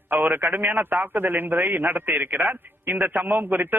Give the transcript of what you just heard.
ஒரு கடுமையான தாக்குதல் என்பதை நடத்தி இருக்கிறார். இந்த சம்பவம் குறித்து